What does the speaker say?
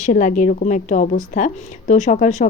লাগে, এরকম একটা অবস্থা। তো সকাল সকাল।